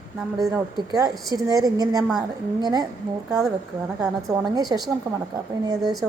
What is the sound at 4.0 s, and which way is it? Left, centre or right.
A woman's voice, centre.